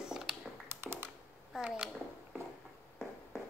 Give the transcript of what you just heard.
Money.